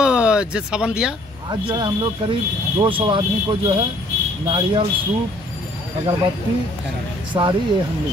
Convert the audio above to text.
जे सामान दिया। आज जो है हम लोग करीब 200 आदमी को जो है नारियल, सूप, अगरबत्ती, साड़ी ये हमने।